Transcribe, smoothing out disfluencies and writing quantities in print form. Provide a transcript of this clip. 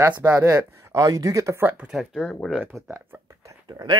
That's about it. You do get the fret protector. Where did I put that fret protector?